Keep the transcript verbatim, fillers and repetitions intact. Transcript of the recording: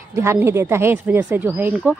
ध्यान नहीं देता है, इस वजह से जो है इनको।